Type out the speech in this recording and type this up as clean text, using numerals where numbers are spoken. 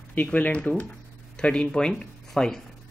equivalent to 13.5.